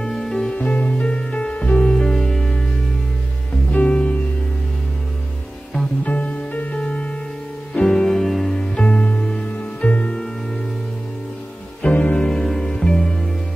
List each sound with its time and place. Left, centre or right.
0.0 s music: centre
3.7 s music: left
6.0 s music: left
7.8 s music: centre
8.5 s music: centre
11.9 s music: left
12.2 s music: centre